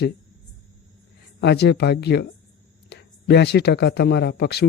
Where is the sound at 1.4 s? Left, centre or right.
Left.